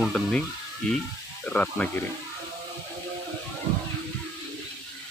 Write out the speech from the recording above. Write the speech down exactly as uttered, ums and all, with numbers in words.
ఉంటుంది ఈ రత్నగిరి.